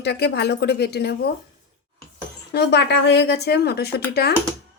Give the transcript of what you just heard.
এটাকে ভালো করে বেটে নেব। বাটা হয়ে গেছে মটরশুঁটিটা।